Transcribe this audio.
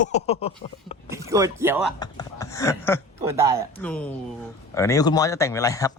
โคตรเขียวอ่ะ โคตรได้อ่ะ โน เออนี่คุณหมอจะแต่งเป็นอะไรครับ